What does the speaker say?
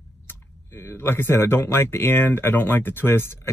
Like I said, I don't like the end. I don't like the twist.